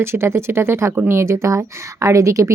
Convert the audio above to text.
ছিটাতে ছিটাতে ঠাকুর নিয়ে যেতে হয়। আর এদিকে।